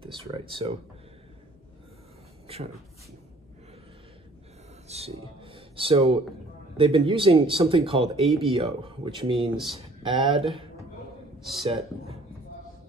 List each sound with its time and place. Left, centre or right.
0.0 s speech: centre
2.4 s speech: centre
4.8 s speech: centre